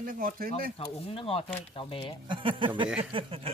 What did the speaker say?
Nước ngọt thế đấy. Cháu uống nước ngọt thôi, cháu bé. Cháu bé.